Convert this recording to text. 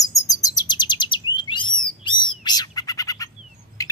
(no speech)